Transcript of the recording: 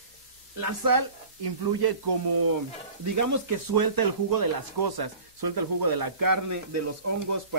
La sal influye como, digamos que suelta el jugo de las cosas, suelta el jugo de la carne, de los hongos.